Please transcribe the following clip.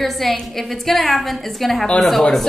You're saying if it's gonna happen, it's gonna happen. Unavoidable.